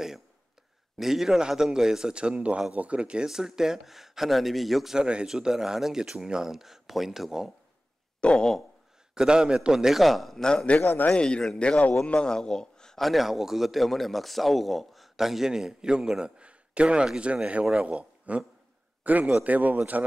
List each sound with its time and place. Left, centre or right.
0.9 s a man's voice: centre
4.9 s speech: centre
8.2 s a sound: centre
9.1 s speech: centre
10.4 s a man's voice: centre
10.8 s a man's voice: left
11.1 s a man's voice: centre; by 20.1 s right